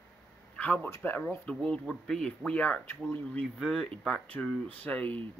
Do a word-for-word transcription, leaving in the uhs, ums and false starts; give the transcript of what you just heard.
How much better off the world would be if we actually reverted back to, say,